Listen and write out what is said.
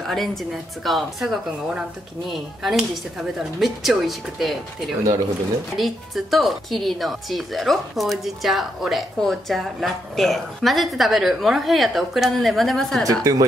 アレンジのやつが佐賀君がおらん時にアレンジして食べたらめっちゃ美味しくて、手料理。なるほどね。リッツとキリのチーズやろ、ほうじ茶オレ、紅茶ラテ、混ぜて食べるモロヘイヤとオクラのネバネバサラダ。絶対うまい。